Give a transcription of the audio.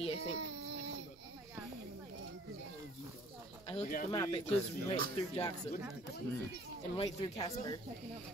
I think. I look at the map, it goes right through Jackson and right through Casper.